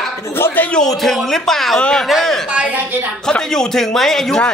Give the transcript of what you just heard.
เขาจะอยู่ถึงหรือเปล่าปีหน้า เขาจะอยู่ถึงไหมอายุ